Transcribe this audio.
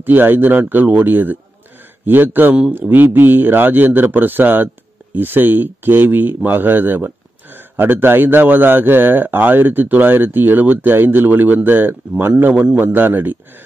5 நாட்கள் ஓடியது. இயக்கம் VP Rajendra Prasad, இசை KV Mahadevan. அடுத்த ஐந்தாவதாக 1975 வெளிவந்த மன்னவன் வந்தானடி.